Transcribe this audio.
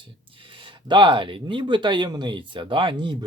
Далі, ніби таємниця, да, ніби.